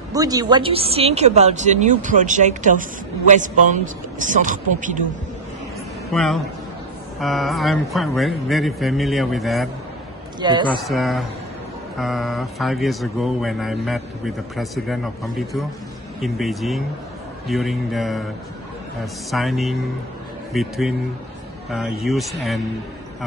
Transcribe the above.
Budi, what do you think about the new project of Westbund Centre Pompidou? Well, I'm quite very familiar with that. Yes. Because 5 years ago when I met with the president of Pompidou in Beijing during the signing between youth and